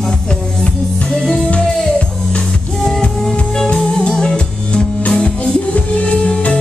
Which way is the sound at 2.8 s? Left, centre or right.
Centre.